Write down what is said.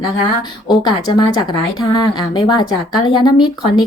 นะคะ โอกาสจะมาจากหลายทางไม่ว่าจากกัลยาณมิตร